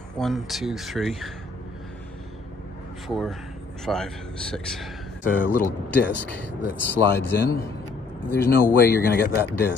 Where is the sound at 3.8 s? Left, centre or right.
Centre.